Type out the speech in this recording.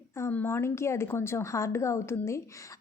మార్నింగ్కి అది కొంచెం హార్డ్గా అవుతుంది.